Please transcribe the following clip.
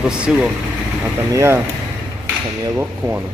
Oscilou. Ela tá meio loucona.